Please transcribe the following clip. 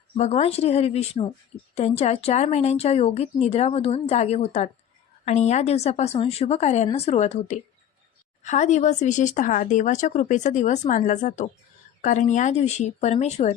भगवान श्री हरिविष्णू त्यांच्या 4 महिन्यांच्या योगित निद्रामधून जागे होतात आणि या दिवसापासून शुभ कार्यांना सुरुवात होते. हा दिवस विशेषतः देवाच्या कृपेचा दिवस मानला जातो, कारण या दिवशी परमेश्वर.